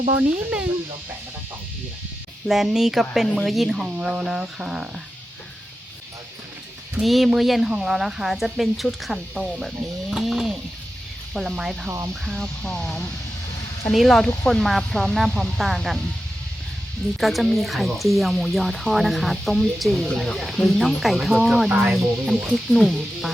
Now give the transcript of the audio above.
เบาๆนิดนึง และนี่ก็เป็นมื้อเย็นของเรานะคะ นี่มื้อเย็นของเรานะคะ จะเป็นชุดขันโตกแบบนี้ ผลไม้พร้อมข้าวพร้อม ตอนนี้รอทุกคนมาพร้อมหน้าพร้อมตากัน นี่ก็จะมีไข่เจียวหมูยอทอดนะคะ ต้มจืด มีน่องไก่ทอด มีน้ำพริกหนุ่มปลา